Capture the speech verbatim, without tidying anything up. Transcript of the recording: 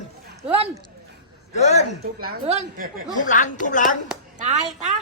เกิน เกิน ทุบหลัง เกิน ทุบหลังทุบหลัง ตายตา